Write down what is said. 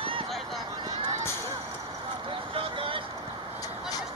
Good job, guys.